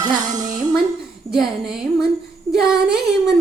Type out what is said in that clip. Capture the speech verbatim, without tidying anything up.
जाने मन, जाने मन, जाने मन.